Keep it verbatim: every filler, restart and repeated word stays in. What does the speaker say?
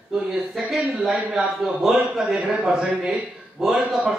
तो ये second line में आप जो वर्ल्ड का देख रहे हैं परसेंटेज, वर्ल्ड का।